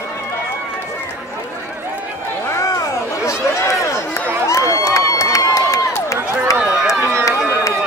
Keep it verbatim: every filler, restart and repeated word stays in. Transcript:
Wow! This looks like a Scottsdale office. They're terrible. Every year they're.